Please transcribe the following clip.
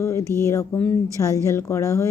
দিয়ে এরকম ঝাল ঝাল করা হয়ে।